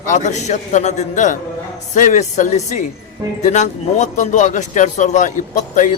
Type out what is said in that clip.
ಆದರ್ಶತನದಿಂದ ಸೇವೆ ಸಲ್ಲಿಸಿ ದಿನಾಂಕ 31 ಆಗಸ್ಟ್ 2025.